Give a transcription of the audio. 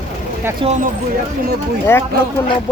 190, 190। 1,90,000।